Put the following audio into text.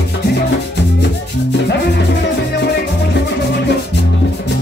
La vida señores, con mucho, mucho, mucho.